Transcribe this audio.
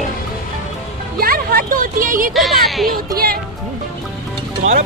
यार हद होती है, ये कोई बात नहीं होती है। तुम्हारा।